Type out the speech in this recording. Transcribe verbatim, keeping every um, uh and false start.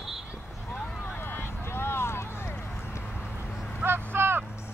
Oh my god. Ref sub!